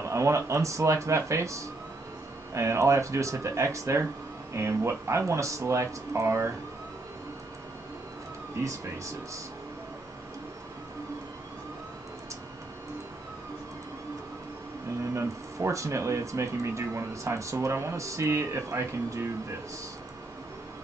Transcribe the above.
I want to unselect that face, and all I have to do is hit the X there, and what I want to select are these faces. And unfortunately, it's making me do one at a time. So what I want to see if I can do this.